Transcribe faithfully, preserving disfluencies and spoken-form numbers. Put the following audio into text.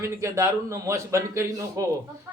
કે દારૂનો મોસ બંધ કરી નાખો.